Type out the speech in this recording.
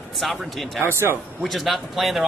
Sovereignty intact. How so? Which is not the plan they're